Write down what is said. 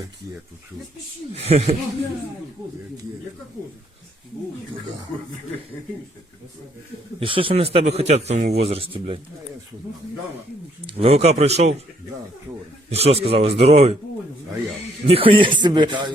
Ракету цю. Ракету. І що ж вони з тебе хотять в тому возрасті, блядь? ВЛК пройшов? Да, вчора. І що сказали, здоровий? А я? Ніхуя себе.